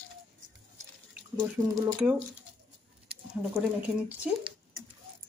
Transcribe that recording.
রসুনগুলোকেও ভালো করে মেখে নিচ্ছি।